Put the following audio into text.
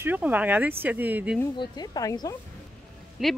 On va regarder s'il y a des nouveautés par exemple. Les